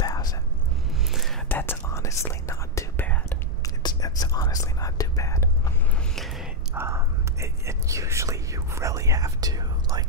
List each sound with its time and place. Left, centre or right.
0.0 s whispering: centre
1.1 s whispering: centre
6.1 s whispering: centre